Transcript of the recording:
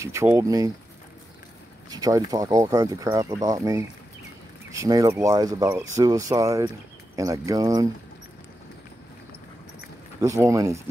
She trolled me. She tried to talk all kinds of crap about me. She made up lies about suicide and a gun. This woman is